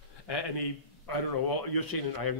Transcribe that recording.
Any, I don't know, well, you've seen it, I have.